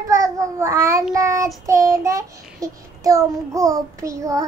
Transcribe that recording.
भगवान आते नहीं तुम गोपी हो।